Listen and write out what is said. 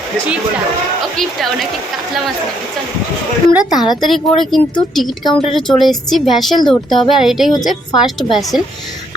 কিপটা, ও কিপটা, ও নাকি কাতলা মাছ নাকি। চলো। আমরা তাড়াতাড়ি করে কিন্তু টিকিট কাউন্টারে চলে এসেছি, ভ্যাসেল ধরতে হবে। আর এটাই হচ্ছে ফার্স্ট ভ্যাসেল।